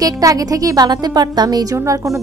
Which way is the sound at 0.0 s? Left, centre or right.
Right.